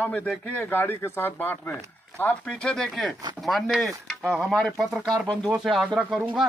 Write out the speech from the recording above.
में देखिए गाड़ी के साथ बांट रहे हैं। आप पीछे देखिए, माननीय हमारे पत्रकार बंधुओं से आग्रह करूंगा।